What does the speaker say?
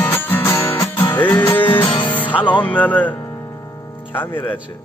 Salom meni kamerachi.